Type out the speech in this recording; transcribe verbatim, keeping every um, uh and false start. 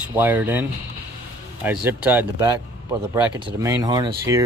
Wired in. I zip tied the back of the bracket to the main harness here.